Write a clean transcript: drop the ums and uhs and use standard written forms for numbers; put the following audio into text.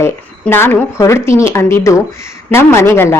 ನಾನು ಹೊರಡ್ತೀನಿ ಅಂದಿದ್ದು ನಮ್ಮ ಮನೆಗಲ್ಲ.